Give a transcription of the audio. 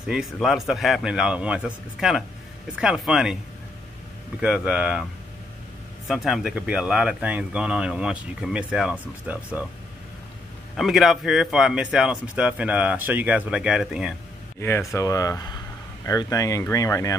See, it's a lot of stuff happening all at once. It's kind of funny because sometimes there could be a lot of things going on at once. You can miss out on some stuff. So I'm going to get off here before I miss out on some stuff and show you guys what I got at the end. Everything in green right now.